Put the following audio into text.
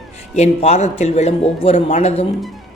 என் பாதத்தில் விழும் ஒவ்வொரு மனதும்.